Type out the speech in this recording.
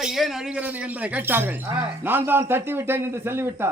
ஏன் அழுகிறது என்பதை கேட்டார்கள். நான் தான் தட்டிவிட்டேன் என்று சொல்லிவிட்டார்.